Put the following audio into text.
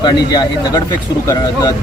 लोकांनी जे आहे दगडफेक सुरू.